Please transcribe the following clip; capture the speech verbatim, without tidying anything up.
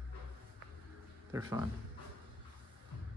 They're fun.